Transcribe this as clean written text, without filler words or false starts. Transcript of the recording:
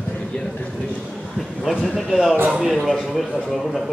Igual se te ha quedado la miel o las ovejas o alguna cosa.